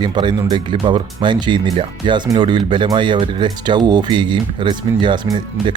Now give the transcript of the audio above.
പറയുന്നുണ്ടെങ്കിലും our mind ചെയ്യുന്നില്ല. Jasmine ഒടുവിൽ ബലമായി അവരുടെ സ്റ്റൗ ഓഫ് ചെയ്യുകയും റസ്മിൻ ജാസ്മിന്റെ